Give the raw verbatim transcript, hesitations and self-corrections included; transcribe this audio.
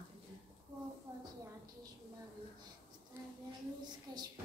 Kłopot jakiś mamy, stawia miskę.